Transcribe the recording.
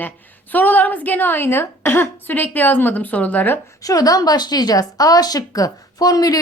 Sorularımız gene aynı. Sürekli yazmadım soruları. Şuradan başlayacağız. A şıkkı. Formülü.